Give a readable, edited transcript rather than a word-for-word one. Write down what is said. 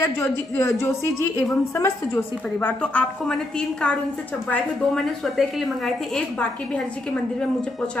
जोशी जी एवं समस्त जोशी परिवार। तो आपको मैंने 3 कार्ड उनसे छपवाए थे, 2 मैंने स्वतः के लिए मंगाए थे, एक बांके बिहारी जी के मंदिर में मुझे पहुंचा।